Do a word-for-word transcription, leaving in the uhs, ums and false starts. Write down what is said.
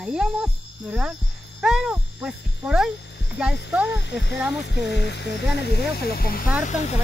Haríamos, ¿verdad? Pero pues por hoy ya es todo. Esperamos que este, vean el video, se lo compartan, que